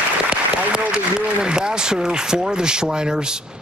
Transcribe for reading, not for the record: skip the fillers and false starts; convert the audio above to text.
I know that you're an ambassador for the Shriners.